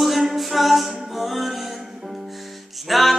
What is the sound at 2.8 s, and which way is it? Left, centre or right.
Music, centre.